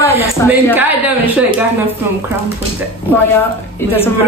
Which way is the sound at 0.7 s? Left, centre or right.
Centre.